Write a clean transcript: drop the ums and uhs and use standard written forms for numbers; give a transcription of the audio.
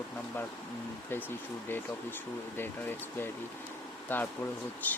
Number, place issue, date of issue, date of expiry, তারপরে হচ্ছে।